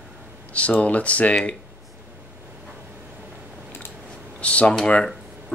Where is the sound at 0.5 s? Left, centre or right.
Left.